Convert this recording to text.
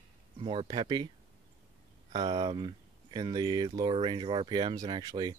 More peppy in the lower range of RPMs, and actually